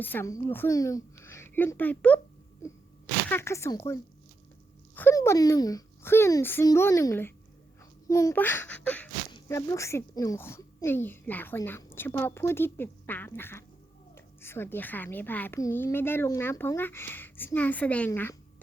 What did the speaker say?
3อยู่ครึ่งหนึ่ง เล่นไปปุ๊บ ฆ่าแค่สองคน ขึ้นบนหนึ่งขึ้น silver หนึ่งเลย งงปะ รับลูกศิษย์หนึ่งนี่หลายคนนะ เฉพาะผู้ที่ติดตามนะคะ สวัสดีค่ะบ๊ายบายพรุ่งนี้ไม่ได้ลงนะเพราะว่างานแสดงนะ